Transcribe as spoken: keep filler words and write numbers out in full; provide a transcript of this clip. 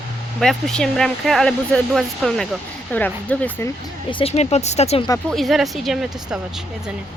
Bo ja wpuściłem bramkę, ale był- była ze spalonego. Dobra, w dupie z tym. Jesteśmy pod stacją Papu i zaraz idziemy testować jedzenie.